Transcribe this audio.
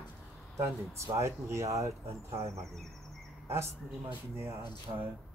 Dann den zweiten Realanteil mal den ersten Imaginäranteil.